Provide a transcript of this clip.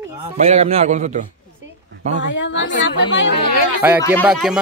¿Va a ir a caminar con nosotros? Sí. Vamos. Vaya, mami, ya pues, vaya. Vaya, ¿quién va? ¿Quién va?